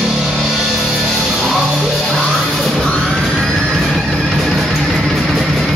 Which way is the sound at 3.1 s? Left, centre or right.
Centre.